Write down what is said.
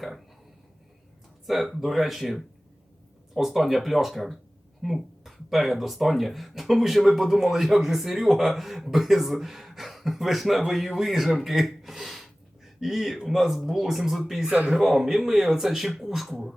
Це, до речі, остання пляшка. Ну, передостання. Тому що ми подумали, як же Серега без вишневої вижимки. І у нас було 750 грам. І ми оце чекушку.